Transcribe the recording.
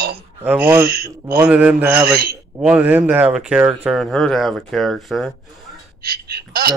I wanted him to have a character and her to have a character.